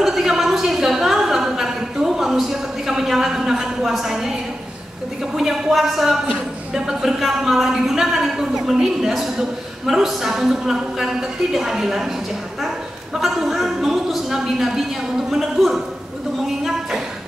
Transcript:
Ketika manusia gagal melakukan itu, manusia ketika menyalahgunakan kuasanya ya, ketika punya kuasa, dapat berkat, malah digunakan itu untuk menindas, untuk merusak, untuk melakukan ketidakadilan, kejahatan, maka Tuhan mengutus nabi-nabinya untuk menegur, untuk mengingatkan.